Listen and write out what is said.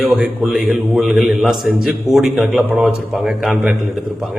வகை கொள்ளைகள், ஊழல்கள் எல்லாம் செஞ்சு கோடிக்கணக்கில் பணம் வச்சிருப்பாங்க, கான்ட்ராக்டில் எடுத்திருப்பாங்க.